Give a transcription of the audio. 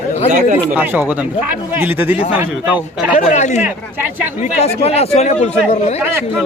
हा, शो कोथंबीर दिली तर दिलीच ना का हो? काय लपवायचं? विकास कोणा सोन्या फुलसुंदरला नाही.